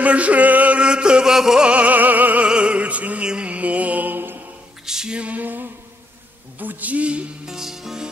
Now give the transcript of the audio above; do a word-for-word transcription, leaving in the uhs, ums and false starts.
Жертвовать не мог. К чему будить?